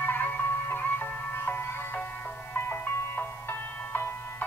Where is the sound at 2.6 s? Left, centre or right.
Left.